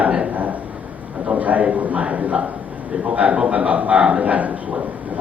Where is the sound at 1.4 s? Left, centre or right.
Right.